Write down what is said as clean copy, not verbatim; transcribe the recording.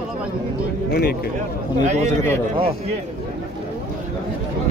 12. 12 bo'lsa ketaveradi.